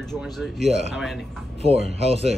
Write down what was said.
26? Yeah. How many? 4. Whole set.